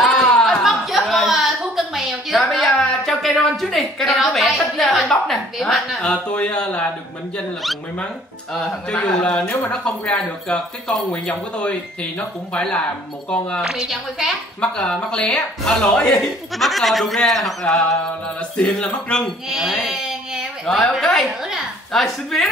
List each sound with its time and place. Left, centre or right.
0.0 s a sound: centre
3.1 s a woman's voice: centre
5.9 s speech: centre
8.5 s speech: centre
13.6 s a woman's voice: centre
14.8 s speech: centre
18.6 s speech: centre
19.5 s a sound: centre
20.7 s a woman's voice: centre